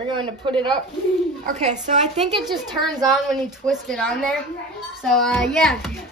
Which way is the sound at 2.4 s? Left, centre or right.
Centre.